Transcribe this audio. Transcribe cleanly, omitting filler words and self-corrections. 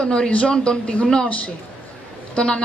Των οριζόντων τη γνώση, των.